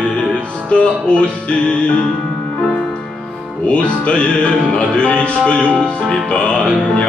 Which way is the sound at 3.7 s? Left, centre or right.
Left.